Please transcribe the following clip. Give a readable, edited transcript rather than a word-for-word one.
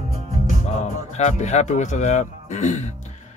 Happy with that.